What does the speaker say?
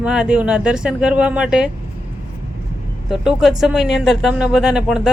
મહાદેવના દર્શન કરવા માટે. તો ટૂંક જ સમયની અંદર તમને બધાને પણ.